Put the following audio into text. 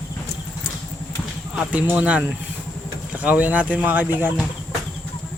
Atimonan. Kakawian natin mga kaibigan. No?